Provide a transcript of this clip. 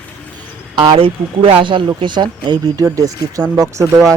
আর এই পুকুরে আসার লোকেশান এই ভিডিওর ডেসক্রিপশান বক্সে দেওয়া।